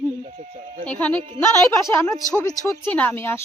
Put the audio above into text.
এখানে না না, এই পাশে আমরা ছবি ছুটছি না, আমি।